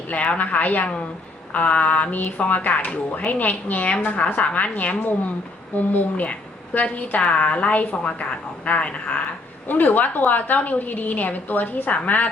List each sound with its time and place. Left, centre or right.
0.1 s a woman's voice: left